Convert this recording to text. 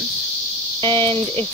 And if